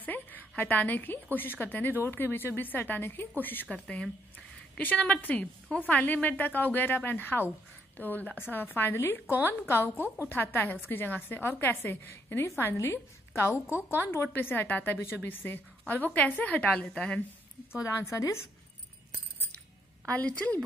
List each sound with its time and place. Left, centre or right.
0.0 s a woman's voice: left
3.7 s a woman's voice: centre
17.8 s a woman's voice: left
20.1 s a woman's voice: left